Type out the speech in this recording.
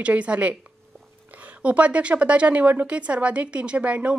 विजयी झाले. उपाध्यक्षपदाच्या निवडणुकीत सर्वाधिक 392.